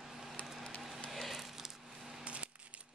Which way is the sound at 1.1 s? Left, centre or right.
Centre.